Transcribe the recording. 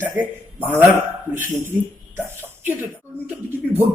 থাকে বাংলার পুলিশ মন্ত্রী, তার সবচেয়ে কর্মী তো বিজেপি ভোট।